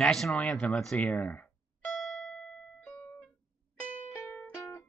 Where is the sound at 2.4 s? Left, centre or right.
Centre.